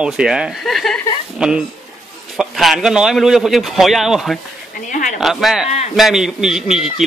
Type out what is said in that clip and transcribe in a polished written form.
เสีย มัน ฐานก็น้อยไม่รู้จะพอย่างเปล่า อันนี้นะคะเดี๋ยว แม่มีกี่